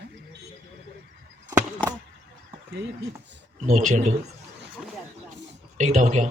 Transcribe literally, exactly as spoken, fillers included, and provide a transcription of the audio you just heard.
No चेंडू, एक धाव घ्या.